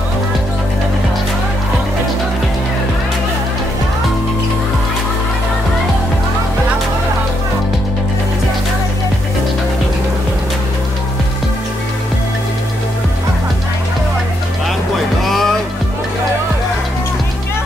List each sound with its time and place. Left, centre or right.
15.2 s music: centre